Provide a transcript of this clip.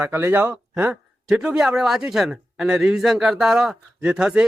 કરી જાઓ. હા, જેટલું બી આપણે વાંચ્યું છે ને એને રિવિઝન કરતા રહો, જે થશે.